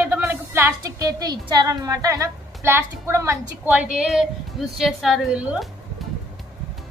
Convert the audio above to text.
అయితే మనకి ప్లాస్టిక్ అయితే ఇచ్చారనమాట. అయినా ప్లాస్టిక్ కూడా మంచి క్వాలిటీ యూస్ చేస్తారు వీళ్ళు.